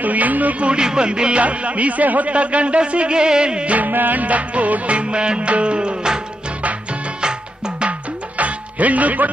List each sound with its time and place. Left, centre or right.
0.0 s speech: right
0.7 s speech: right
1.4 s music: right
3.7 s music: right
8.4 s music: right